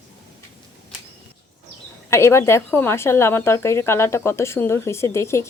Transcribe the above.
আর এবার দেখো মাশাআল্লাহ আমার তরকারির কালারটা কত সুন্দর হয়েছে, দেখে।